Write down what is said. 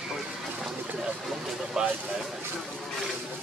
ទៅបាយទៅ។